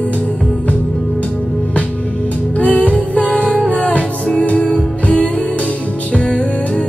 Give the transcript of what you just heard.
Live our lives through pictures.